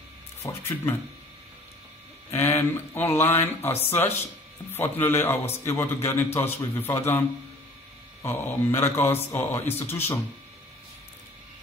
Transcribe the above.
For treatment. And online I searched. Fortunately, I was able to get in touch with the Vivatem medical institution.